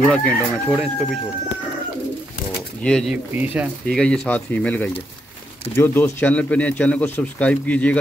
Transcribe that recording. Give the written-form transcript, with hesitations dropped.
पूरा केंडो में छोड़ें, इसको भी छोड़ें। तो ये जी पीस है, ठीक है, ये साथ फीमेल का ही है। तो जो दोस्त चैनल पे नहीं है, चैनल को सब्सक्राइब कीजिएगा।